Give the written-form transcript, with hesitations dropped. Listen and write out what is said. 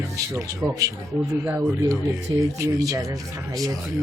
주옵고 우리가 우리에게 죄 지은 자를 사하여 준.